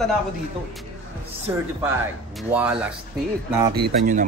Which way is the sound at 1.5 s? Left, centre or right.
Centre.